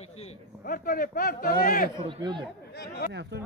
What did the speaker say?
Πάρ' το ρε, πάρ' το ρε! Διαφοροποιούνται. Ναι, αυτό είναι.